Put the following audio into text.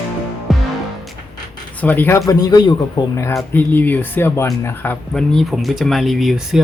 สวัสดีครับวันนี้ก็อยู่กับผมนะครับพี่รีวิวเสื้อบอลนะครับวันนี้ผมก็จะมารีวิวเสื้อ